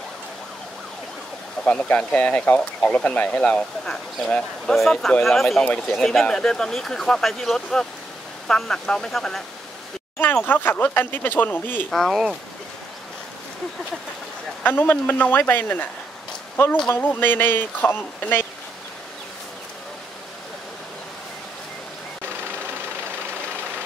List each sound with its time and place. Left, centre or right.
1.7 s speech: left
10.2 s speech: left
11.9 s speech: centre
14.6 s speech: left
16.9 s speech: left